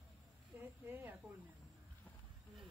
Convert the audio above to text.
ایہہ ہے کون؟